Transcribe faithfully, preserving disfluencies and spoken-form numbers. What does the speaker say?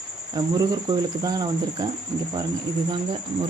முருகர் கோவிலுக்கு தாங்க நான் வந்திருக்கேன். இங்கே பாருங்கள், இதுதாங்க முரு.